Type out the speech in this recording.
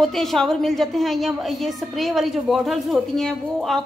होते हैं, शावर मिल जाते हैं, या ये स्प्रे वाली जो बॉटल्स होती हैं वो आप।